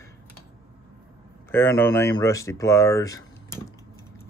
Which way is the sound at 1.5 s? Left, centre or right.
Centre.